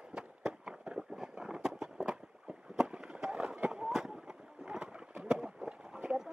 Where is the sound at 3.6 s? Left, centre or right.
Centre.